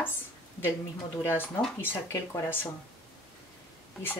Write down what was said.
Del mismo durazno y saqué el corazón. Y